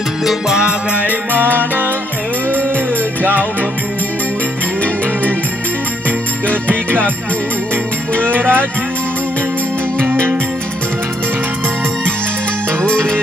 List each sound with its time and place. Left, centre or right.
0.2 s music: centre
0.6 s music: right
1.4 s music: right
8.4 s music: right
12.8 s music: centre